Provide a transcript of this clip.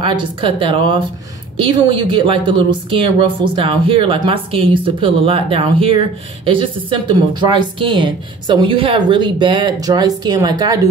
I just cut that off. Even when you get like the little skin ruffles down here, like my skin used to peel a lot down here, it's just a symptom of dry skin. So when you have really bad dry skin like I do,